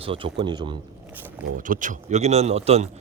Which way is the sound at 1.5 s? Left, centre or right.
Right.